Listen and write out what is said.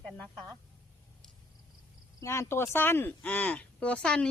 กันนะคะ งานตัวสั้น ตัวสั้น